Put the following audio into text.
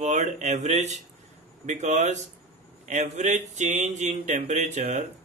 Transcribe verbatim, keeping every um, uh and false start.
Word average? Because average change in temperature.